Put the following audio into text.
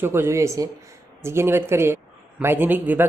શિક્ષકો જોઈએ છે. જગ્યાની વાત કરીએ, માધ્યમિક વિભાગ.